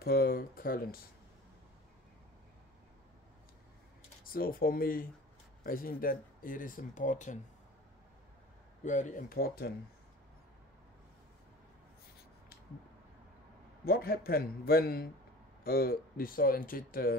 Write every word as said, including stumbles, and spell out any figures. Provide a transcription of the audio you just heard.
Per current. So for me, I think that it is important, very important. What happened when a diesel injector?